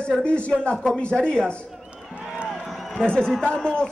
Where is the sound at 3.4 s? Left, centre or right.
Centre.